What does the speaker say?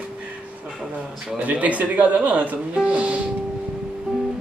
A gente tem que ser ligado ela antes, eu não ligo não.